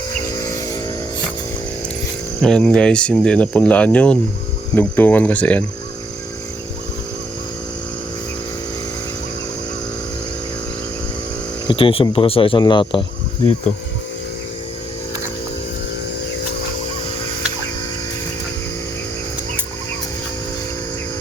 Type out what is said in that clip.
Ayan guys, hindi na punlaan yun. Dugtungan kasi yan. Ito yung sobra sa isang lata. Dito.